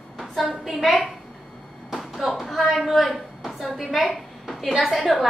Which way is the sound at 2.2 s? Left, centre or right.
Centre.